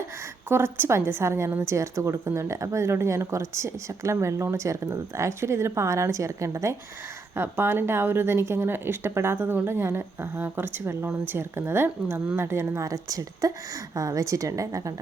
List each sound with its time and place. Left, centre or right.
0.4 s a woman's voice: right
7.3 s speech: right
12.8 s a woman's voice: right